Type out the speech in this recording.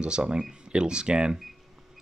Or something, it'll scan.